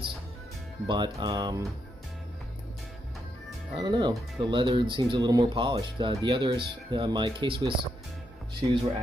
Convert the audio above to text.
But I don't know, the leather seems a little more polished. The others, my Kswiss shoes were